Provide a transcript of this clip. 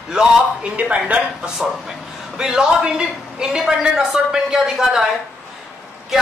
Law of independent assortment. अभी law of independent assortment क्या दिखाता है कि